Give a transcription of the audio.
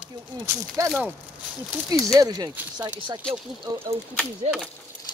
Um pé não, um cupizeiro, gente. Isso aqui é o cupizeiro, ó.